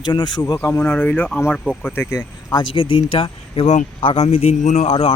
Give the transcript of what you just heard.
জন্য শুভকামনা রইল আমার পক্ষ থেকে। আজকে দিনটা এবং আগামী দিনগুলো আরও।